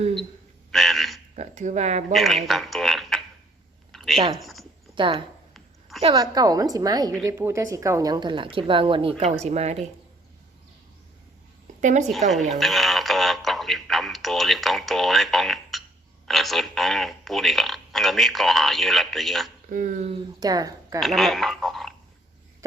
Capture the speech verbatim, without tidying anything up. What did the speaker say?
ม แม่น ก็ถือว่าบ่หลาย เลขตามตัวนี่ จ้ะจ้ะแต่ว่าเก่ามันสิมาอีกอยู่เด้ปู่แต่สิเก่าหยังซั่นล่ะคิดว่างวดนี้เก่าสิมาเด้แต่มันสิเก่าหยัง แต่ว่าแต่ว่าเก่าเลขตามตัวเลขสองตัวในของเอ่อส่วนของปูนี่ก็มันก็มีเก่าหาอยู่ลัดไปเยอะ อืมจ้ะก็ระมัด มากเก่าหา